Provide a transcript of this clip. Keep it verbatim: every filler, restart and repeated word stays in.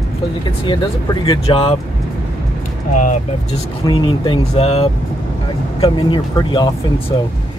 So as you can see, it does a pretty good job uh, of just cleaning things up. I come in here pretty often, so.